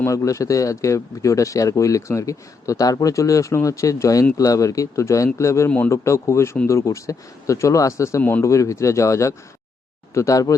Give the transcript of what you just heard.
তোমারগুলোর সাথে আজকে ভিডিওটা শেয়ার করে লিখলাম আর কি। তো তারপরে চলে আসলাম হচ্ছে জয়েন্ট ক্লাব আর কি। তো জয়েন্ট ক্লাবের মণ্ডপটাও খুবই সুন্দর করছে। তো চলো আস্তে আস্তে মণ্ডপের ভিতরে যাওয়া যাক। তো তারপরে।